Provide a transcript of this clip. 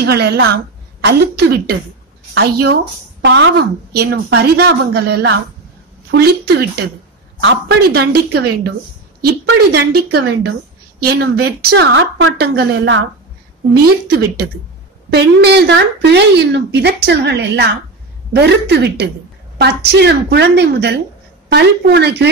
எல்லாம் அலுத்து விட்டது. ஐயோ பாவம் என்னும் பரிதாபங்கள் எல்லாம் புளித்து விட்டது. அப்படி தண்டிக்க வேண்டும், இப்படி தண்டிக்க வேண்டும் என்னும் வெற்று ஆர்ப்பாட்டங்கள் எல்லாம் நீர்த்து விட்டது. பெண் மேல்தான் பிழை என்னும் பிதற்றல்கள் எல்லாம் வெறுத்து விட்டது. பச்சிளம் குழந்தை முதல் பல் போன.